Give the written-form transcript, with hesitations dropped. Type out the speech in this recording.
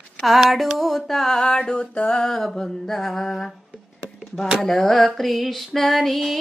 ಆಡುತ್ತಾಡುತ್ತ ಬಂದ ಬಾಲಕೃಷ್ಣನಿ.